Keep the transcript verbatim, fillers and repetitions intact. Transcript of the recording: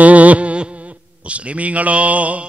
മുസ്ലിമീങ്ങളോ?